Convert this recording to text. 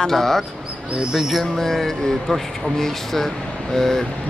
Tak, będziemy prosić o miejsce.